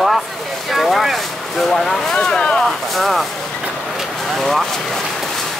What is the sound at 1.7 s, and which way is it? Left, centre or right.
Speech, centre.